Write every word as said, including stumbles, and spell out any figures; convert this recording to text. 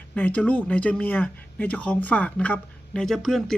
ไหนจะลูกไหนจะเมียไหนจะของฝากนะครับไหนจะเพื่อนติด